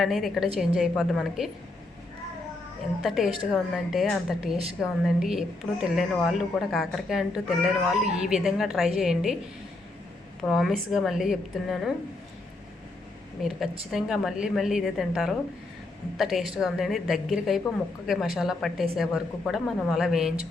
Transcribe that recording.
అనేది ఇక్కడ చేంజ్ అయిపోద్ది మనకి. ఎంత టేస్ట్గా ఉందంటే అంత టేస్ట్గా ఉందండి. ఎప్పుడు తెల్లని వాళ్ళు కూడా, కాకరకాయ అంటూ తెల్లని వాళ్ళు ఈ విధంగా ట్రై చేయండి. ప్రామిస్గా మళ్ళీ చెప్తున్నాను, మీరు ఖచ్చితంగా మళ్ళీ మళ్ళీ ఇదే తింటారు. అంత టేస్ట్గా ఉందండి. దగ్గరికి అయిపోయి ముక్కకి మసాలా పట్టేసే వరకు కూడా మనం అలా వేయించుకోవాలి.